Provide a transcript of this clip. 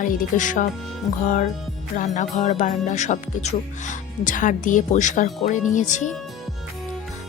আর এদিকে সব ঘর, রান্নাঘর, বারান্দা সব কিছু ঝাড় দিয়ে পরিষ্কার করে নিয়েছি।